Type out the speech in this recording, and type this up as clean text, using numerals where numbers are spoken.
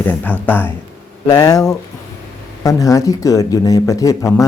แดนภาคใต้ แล้ว ปัญหาที่เกิดอยู่ในประเทศพม่า